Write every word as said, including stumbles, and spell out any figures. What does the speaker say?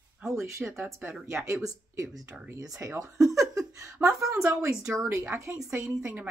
Holy shit, that's better. Yeah, it was, it was dirty as hell. My phone's always dirty. I can't say anything to my